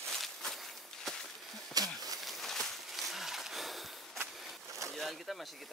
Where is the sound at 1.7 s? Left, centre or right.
Right.